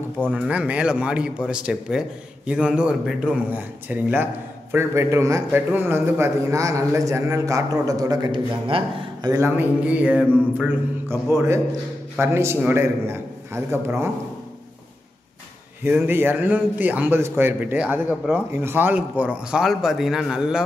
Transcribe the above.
போகணுன்னா மேலே மாடிக்கு போகிற ஸ்டெப்பு. இது வந்து ஒரு பெட்ரூமுங்க, சரிங்களா? Full bedroom. பெட்ரூமில் வந்து பார்த்தீங்கன்னா நல்ல ஜன்னல் காற்றோட்டத்தோடு கட்டியிருக்காங்க. அது இல்லாமல் இங்கேயும் ஃபுல் கப்போர்டு ஃபர்னிஷிங்கோடு இருக்குங்க. அதுக்கப்புறம் இது வந்து 250 ஸ்கொயர் ஃபீட்டு. அதுக்கப்புறம் இன் ஹாலுக்கு போகிறோம். ஹால் பார்த்தீங்கன்னா நல்லா.